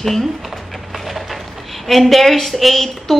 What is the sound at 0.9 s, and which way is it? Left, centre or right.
Wood, centre.